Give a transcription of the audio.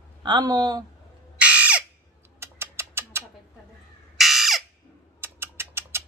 আম্মু।